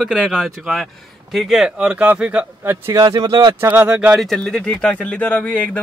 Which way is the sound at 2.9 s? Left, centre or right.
Right.